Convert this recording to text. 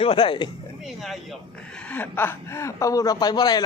บ่ได้ มีงาเหยียบ อ่ะเอาบุญมาไปบ่ได้